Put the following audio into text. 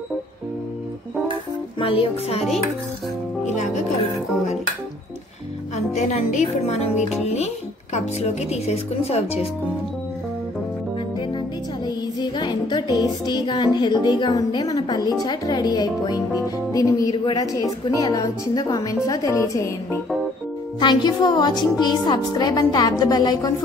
మళ్ళీ ఒకసారి ఇలాగ కలుపుకోవాలి. అంతేనండి. ఇప్పుడు మనం వీటిని కప్స్లోకి తీసేసుకుని సర్వ్ చేసుకుందాం. అంతేనండి, చాలా ఈజీగా ఎంతో టేస్టీగా అండ్ హెల్తీగా ఉండే మన పల్లీ చాట్ రెడీ అయిపోయింది. దీన్ని మీరు కూడా చేసుకుని ఎలా వచ్చిందో కామెంట్స్లో తెలియచేయండి. Thank you for watching. Please subscribe and tap the bell icon.